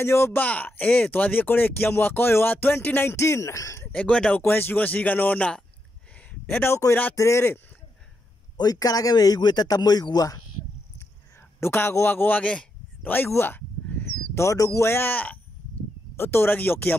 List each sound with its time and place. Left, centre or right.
0.0 s a man's voice: left
0.4 s speech: left
3.9 s speech: centre
4.4 s speech: left
6.8 s speech: left
7.2 s a man's voice: left
8.6 s speech: left
11.6 s speech: left
13.0 s speech: left
13.3 s a man's voice: left
13.6 s a sound: left
14.3 s speech: left
14.9 s speech: left
16.2 s speech: left